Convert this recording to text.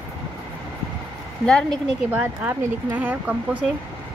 Learn लिखने के बाद आपने लिखना है कंपो से।